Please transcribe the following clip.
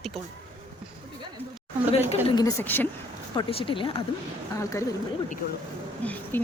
പൊട്ടിക്കോളും. Welcome ഡ്രിങ്കിന്റെ section പൊട്ടിച്ചിട്ടില്ല, അതും ആൾക്കാർ വരുമ്പോഴേ പൊട്ടിക്കുള്ളൂ. പിന്നെ.